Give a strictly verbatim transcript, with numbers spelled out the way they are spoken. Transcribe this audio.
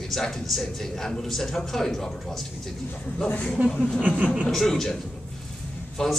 Exactly the same thing, Anne would have said how kind Robert was to be thinking of her. Lovely old Robert, a true gentleman. Von.